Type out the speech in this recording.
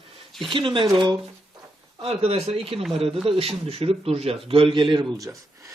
2 numara. Arkadaşlar 2 numarada da ışın düşürüp duracağız. Gölgeleri bulacağız.